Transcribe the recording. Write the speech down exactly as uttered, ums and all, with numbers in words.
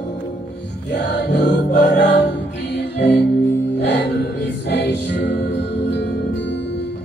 Ya lu parang kile lem is.